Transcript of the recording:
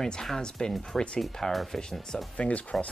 Has been pretty power efficient, so fingers crossed.